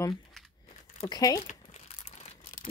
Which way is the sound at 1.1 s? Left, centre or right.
Left.